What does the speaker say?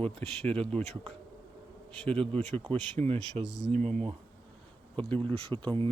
От ще рядочок. Ще рядочок вощини. Зараз знімемо, подивлюсь, що там.